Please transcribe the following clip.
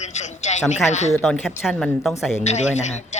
สำคัญคือตอนแคปชั่นมันต้องใส่อย่างนี้ด้วยนะคะ